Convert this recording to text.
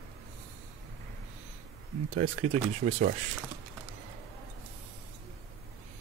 Não tá escrito aqui, deixa eu ver se eu acho.